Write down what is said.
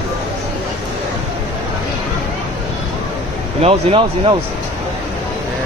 He knows, he knows, he knows.